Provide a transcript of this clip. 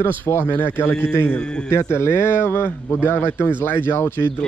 Transformer, né? Aquela que tem o teto eleva, bobear vai ter um slide out aí do